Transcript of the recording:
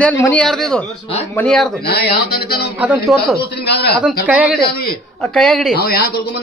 ಮನಿ ಯಾರ್ದು ಇದು? ಮನಿ ಯಾರ್ದು? ಅದನ್ನ ತೋರ್ಸು, ಅದನ್ನ ಕೈಯಾಗಿಡಿ, ಕೈಯಾಗಿಡಿ.